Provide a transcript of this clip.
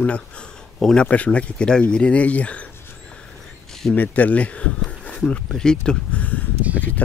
O una persona que quiera vivir en ella y meterle unos pesitos. Aquí está.